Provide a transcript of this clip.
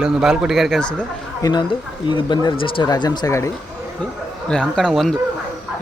ಇಲ್ಲೊಂದು ಬಾಗಲಕೋಟೆ ಗಾಡಿ ಕಾಣಿಸ್ತದೆ, ಇನ್ನೊಂದು ಈಗ ಬಂದಿರೋ ಜಸ್ಟ್ ರಾಜಹಂಸ ಗಾಡಿ. ಇದು ಅಂಕಣ 1.